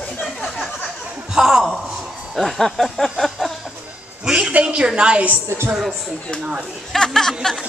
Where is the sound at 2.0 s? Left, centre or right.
Centre.